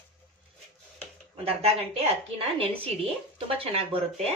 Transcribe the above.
ಒಂದು ಅರ್ಧ ಗಂಟೆ ಅಕ್ಕಿನ ನೆನೆಸಿಡಿ, ತುಂಬ ಚೆನ್ನಾಗಿ ಬರುತ್ತೆ.